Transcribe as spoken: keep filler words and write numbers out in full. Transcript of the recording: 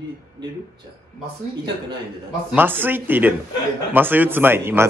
入れるじゃあ。麻酔。痛くないんで。麻酔って入れるの？麻酔打つ前に。ま